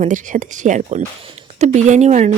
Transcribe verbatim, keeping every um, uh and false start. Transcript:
তোমাদের সাথে শেয়ার করলাম। তো বিরিয়ানি বানানো।